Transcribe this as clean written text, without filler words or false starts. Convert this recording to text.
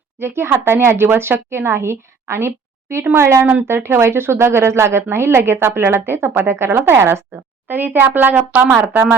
जे की हाताने अजिबात शक्य नाही आणि पीठ मळल्यानंतर ठेवायची सुद्धा गरज लागत नाही, लगेच आपल्याला ते चपात्या करायला तयार असतं. तर इथे आपला गप्पा मारता मारता.